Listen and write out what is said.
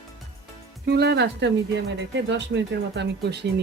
চুলার আঁচটা মিডিয়ামে রেখে 10 মিনিটের মতো আমি কষিয়ে।